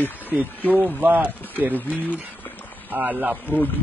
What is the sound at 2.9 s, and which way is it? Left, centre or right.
Speech, right.